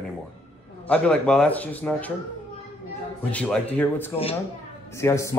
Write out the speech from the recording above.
Anymore. I'd be like, well, that's just not true. Would you like to hear what's going on? See, I smile.